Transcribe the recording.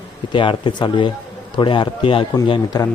इथे आरती चालू आहे. थोडी आरती ऐकून घ्या मित्रांनो.